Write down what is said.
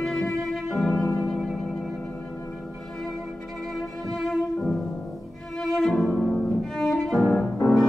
(no speech)